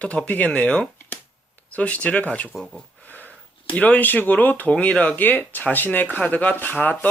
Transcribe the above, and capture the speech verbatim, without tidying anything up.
또 덮이겠네요. 소시지를 가지고 오고. 이런 식으로 동일하게 자신의 카드가 다